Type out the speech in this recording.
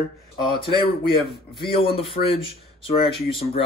Today we have veal in the fridge, so we're actually use some ground.